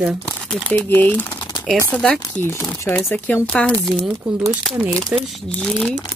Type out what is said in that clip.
Eu peguei essa daqui, gente, ó. Essa aqui é um parzinho com duas canetas de